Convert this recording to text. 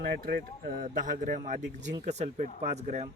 Nitrate 10 gram अधिक zinc sulphate 5 gram.